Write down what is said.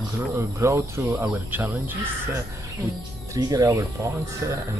Grow through our challenges, we trigger our points and